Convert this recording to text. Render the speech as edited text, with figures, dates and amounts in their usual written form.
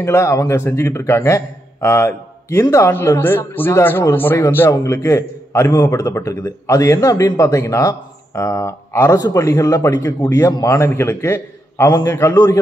அவங்க செஞ்சுக்கிட்டு இருக்காங்க. இந்த ஆண்டிலிருந்து புதிதாக ஒரு முறை வந்து அவங்களுக்கு அறிமுகப்படுத்தப்பட்டிருக்குது. அது என்ன அப்படின்னு பார்த்தீங்கன்னா, அரசு பள்ளிகளில் படிக்கக்கூடிய மாணவிகளுக்கு அவங்க கல்லூரிகள்.